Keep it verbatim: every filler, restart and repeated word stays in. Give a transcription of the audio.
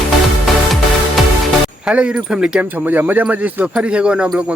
Hello YouTube family, કેમ છો? મજા મજામાં જઈશ. તો ફરી થઈ ગયો નવા બ્લોગમાં.